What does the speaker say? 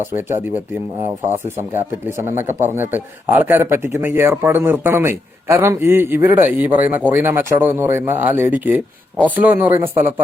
സ്വേച്ഛാധിപത്യം, ഫാസിസം, capitalism എന്നൊക്കെ പറഞ്ഞിട്ട് ആൾക്കാരെ പറ്റിക്കുന്ന ഈ ഏർപ്പാട് നിർത്തണമെന്നേ. കാരണം ഇവരുടെ ഈ പറയുന്ന കൊറീന മച്ചാഡോ എന്ന് പറയുന്ന ആ ലേഡിക്ക് ഓസ്ലോ എന്ന് പറയുന്ന സ്ഥലത്താണ്.